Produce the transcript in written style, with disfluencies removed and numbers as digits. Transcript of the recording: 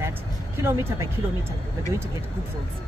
That kilometer by kilometer we're going to get good roads.